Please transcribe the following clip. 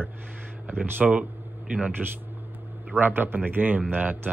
I've been so, you know, just wrapped up in the game that